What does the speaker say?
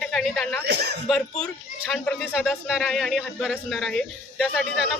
ठिकाणी त्यांना भरपूर छान प्रतिसाद असणार आहे आणि हातभार असणार आहे. त्यासाठी त्यांना.